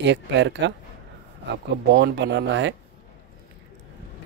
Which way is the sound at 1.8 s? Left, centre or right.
Right.